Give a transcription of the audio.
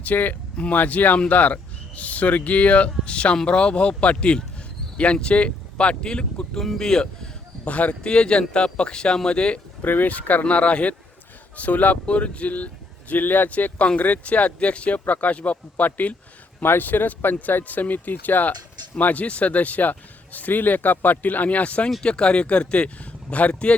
चे माजी आमदार स्वर्गीय शामरावभाऊ पाटील यांचे पाटील कुटुंबीय भारतीय जनता पक्षामध्ये प्रवेश करणार आहेत. सोलापूर जिल्ह्याचे काँग्रेसचे अध्यक्ष प्रकाशबापू पाटील, माळशिरस पंचायत समितीच्या माजी सदस्या श्रीलेखा पाटील आणि असंख्य कार्यकर्ते भारतीय.